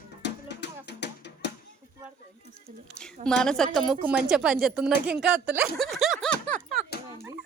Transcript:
మానసక్క ముక్కు మంచిగా పనిచేస్తుంది, నాకు ఇంకా అత్తలే.